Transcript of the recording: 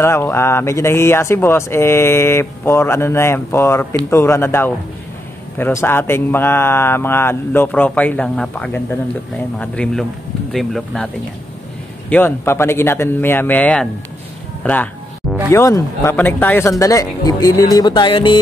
Raw, medyo nahihiya si boss, eh for ano na yan, for pintura na daw. Pero sa ating mga low profile lang, napakaganda ng loop na yan, mga dream loop natin yan. Yon, papanikin natin maya-maya yan. Tara. Yon, papanik tayo sandali. Ililibot tayo ni